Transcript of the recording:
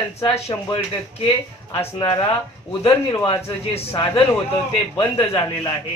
त्यांचा 100% असणारा उदरनिर्वाहाचं जे साधन होतं ते बंद झालेलं आहे.